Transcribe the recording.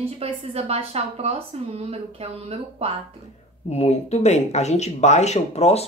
A gente precisa baixar o próximo número, que é o número 4. Muito bem, a gente baixa o próximo.